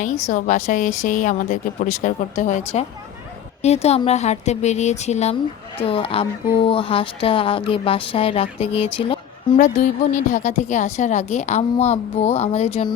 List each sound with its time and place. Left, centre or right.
0.0 s a woman's voice: left